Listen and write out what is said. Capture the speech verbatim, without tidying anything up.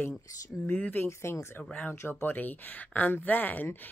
Moving things around your body, and then